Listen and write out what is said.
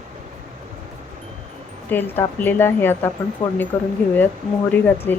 तेल तापलेलं आहे, आता आपण फोडणी करून घेऊयात. मोहरी घातलेली.